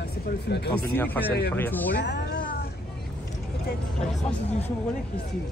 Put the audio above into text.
C'est pas le film Mobilnya Fast and Furious. Peut-être. Je crois que c'est du Chevrolet, Christine.